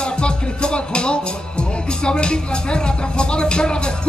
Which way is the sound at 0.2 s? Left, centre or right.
Left.